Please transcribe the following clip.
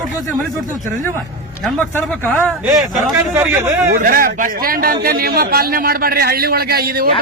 ಮನೆ ಸುಡ್ತೀರಿ ನೀವು ಹೆಣ್ಮಕ್ಳು ತರ್ಬೇಕಾ? ಬಸ್ ಸ್ಟ್ಯಾಂಡ್ ಅಂತ ನಿಯಮ ಪಾಲನೆ ಮಾಡಬೇಡ್ರಿ ಹಳ್ಳಿ ಒಳಗ ಇದು.